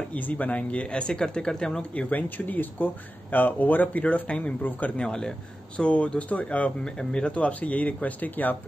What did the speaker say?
Easy बनाएंगे। ऐसे करते करते हम लोग इवेंचुअली इसको over a period of time improve करने वाले हैं। सो दोस्तों, मेरा तो आपसे यही रिक्वेस्ट है कि आप